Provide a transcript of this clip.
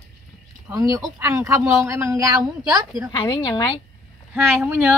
Còn như Út ăn không luôn, em ăn rau muốn chết vậy đó. Hai miếng nhân mấy? Hai không có nhớ.